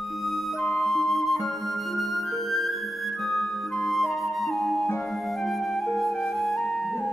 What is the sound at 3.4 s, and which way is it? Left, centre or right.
Music, centre.